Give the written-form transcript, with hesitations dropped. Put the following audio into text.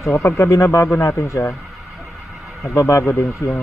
So kapag ka binabago natin siya, nagbabago din yung